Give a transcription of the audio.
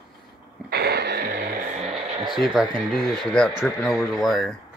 Let's see if I can do this without tripping over the wire.